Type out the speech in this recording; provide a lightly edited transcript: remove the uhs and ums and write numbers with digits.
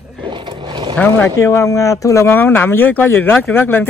Không là kêu ông Thu Lông ông nằm dưới có gì rớt rớt lên.